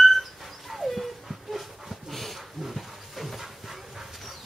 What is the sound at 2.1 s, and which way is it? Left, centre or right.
Dog, centre.